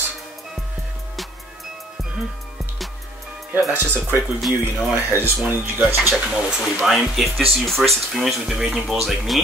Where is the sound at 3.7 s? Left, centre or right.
Right.